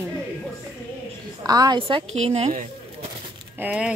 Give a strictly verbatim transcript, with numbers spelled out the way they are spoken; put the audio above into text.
Ah, isso aqui, né? É. É.